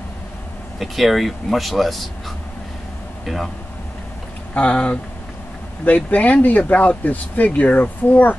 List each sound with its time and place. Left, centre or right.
0.7 s speech: centre
4.6 s speech: centre